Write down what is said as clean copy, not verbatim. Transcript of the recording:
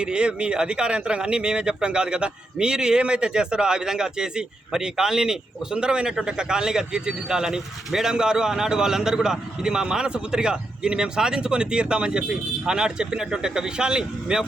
మీరు మీ అధికార యంత్రాంగం అన్నీ మేమే చెప్పడం కాదు కదా, మీరు ఏమైతే చేస్తారో ఆ విధంగా చేసి మరి ఈ కాలనీని ఒక సుందరమైనటువంటి ఒక కాలనీగా తీర్చిదిద్దాలని మేడం గారు ఆనాడు వాళ్ళందరూ కూడా ఇది మా మానస పుత్రిగా దీన్ని మేము సాధించుకొని తీరుతామని చెప్పి ఆనాడు చెప్పినటువంటి ఒక విషయాల్ని మేము.